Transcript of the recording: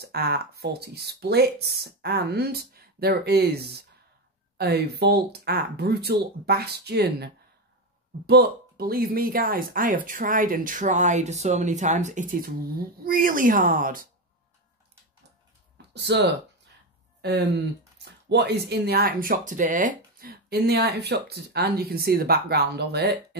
At Faulty Splits, and there is a vault at Brutal Bastion. But believe me guys, I have tried and tried so many times. It is really hard. So, what is in the item shop today? In the item shop, and you can see the background of it.